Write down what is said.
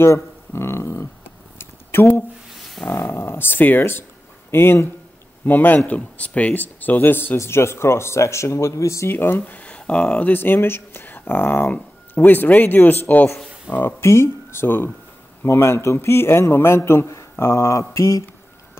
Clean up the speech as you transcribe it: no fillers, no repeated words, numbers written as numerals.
Two spheres in momentum space. So this is just cross section what we see on this image, with radius of p, so momentum p and momentum p.